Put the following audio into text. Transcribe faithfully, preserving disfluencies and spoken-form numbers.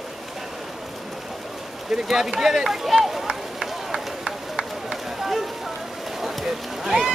Get it, Gabby, get it. Nice.